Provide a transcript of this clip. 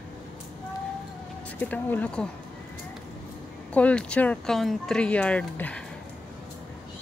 Sakit ang ulo ko. Culture Country Yard.